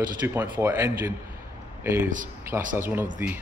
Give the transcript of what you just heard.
Toyota's 2.4 engine is classed as one of the